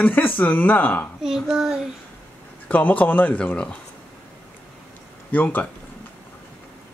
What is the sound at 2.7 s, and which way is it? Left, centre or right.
Speech, left.